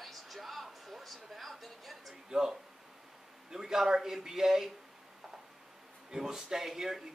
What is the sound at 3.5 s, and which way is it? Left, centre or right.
A man's voice, centre.